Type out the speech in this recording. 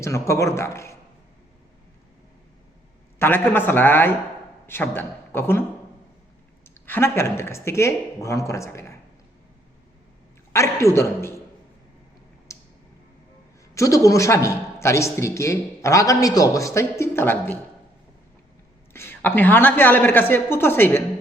জন্য খবরদার, তালাকের মাসালায় সাবধান, কখনো হানাফি আলেমদের কাছ থেকে গ্রহণ করা যাবে না। আরেকটি উদাহরণ দিই, যদি কোনো স্বামী তার স্ত্রীকে রাগান্বিত অবস্থায় 3 তালাক দেয়, আপনি হানাফি আলেমের কাছে ফতোয়া চাইবেন।